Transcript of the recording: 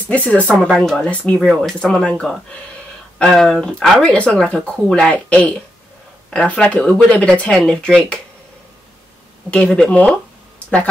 This is a summer banger, let's be real, it's a summer banger. I rate the song like a cool like 8, and I feel like it would have been a 10 if Drake gave a bit more. Like,